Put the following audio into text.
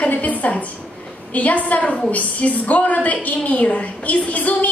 Написать. И я сорвусь из города и мира, из.